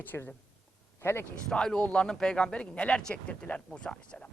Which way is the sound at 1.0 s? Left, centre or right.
Left.